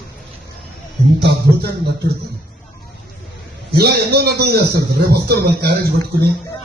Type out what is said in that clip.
ఇంత అద్భుతంగా నటుడు తను. ఇలా ఎన్నో నటనలు చేస్తాడు. రేపు వస్తాడు మన క్యారేజ్ పట్టుకుని.